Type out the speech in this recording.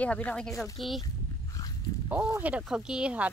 ค่ะพี่น้อง เห็ดเขากี โอ้ เห็ดเขากีค่ะ